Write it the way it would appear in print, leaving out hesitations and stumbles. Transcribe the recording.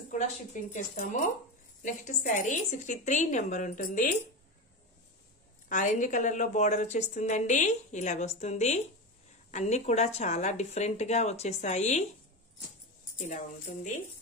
కూడా షిప్పింగ్ చేస్తాము. Next sari 63 number ఉంటుంది. ఆరెంజ్ కలర్ లో బార్డర్ వచ్చేస్తుందండి. ఇలాగొస్తుంది. అన్ని కూడా చాలా డిఫరెంట్ గా వచ్చేసాయి. ఇలా ఉంటుంది.